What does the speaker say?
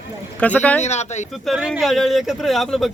कसं काय? तू तरी गाड्या एकत्र आहे आपलं.